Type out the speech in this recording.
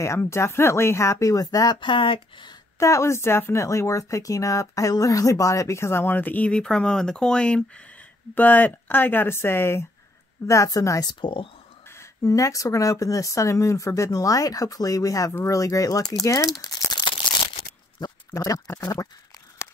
I'm definitely happy with that pack. That was definitely worth picking up. I literally bought it because I wanted the Eevee promo and the coin, but I gotta say, that's a nice pull. Next, we're going to open this Sun and Moon Forbidden Light. Hopefully we have really great luck again.